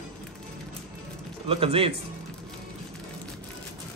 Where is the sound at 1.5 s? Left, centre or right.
Centre.